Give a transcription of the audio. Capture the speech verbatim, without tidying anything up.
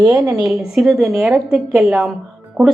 ஏனெனில் சிறிது நேரத்துக்கெல்லாம்.